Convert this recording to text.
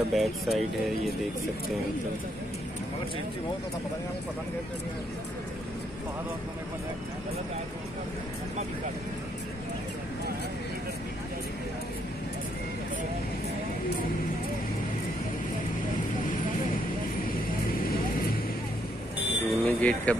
Back side है, ये देख सकते हैं आप लोग। रूमी गेट का।